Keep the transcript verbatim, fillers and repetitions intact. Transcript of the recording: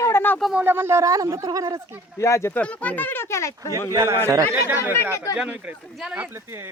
एवढं नाव कमवलं म्हणल्यावर आनंद तर होणारच की. या जे चल. कोणता व्हिडिओ केलाय? आपलं ते.